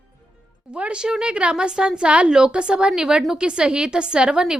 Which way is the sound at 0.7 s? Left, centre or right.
Right.